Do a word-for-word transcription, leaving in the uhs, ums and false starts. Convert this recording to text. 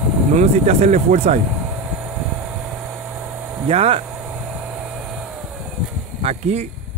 No necesita hacerle fuerza ahí. Ya aquí.